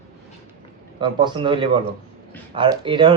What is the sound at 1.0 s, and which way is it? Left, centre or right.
Speech, centre.